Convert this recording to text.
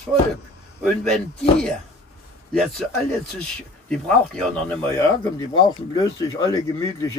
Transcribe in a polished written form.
Volk. Und wenn die jetzt alle sich, die brauchten ja noch nicht mal herkommen, die brauchten bloß sich alle gemütlich.